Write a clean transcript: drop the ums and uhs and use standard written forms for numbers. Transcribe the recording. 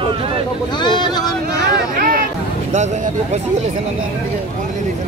ଦାସ ଆଜ୍ଞା ଟିକେ ଫସିଗଲେ, ସେମାନେ ଟିକେ ବନ୍ଦଲି ଦେଇଛନ୍।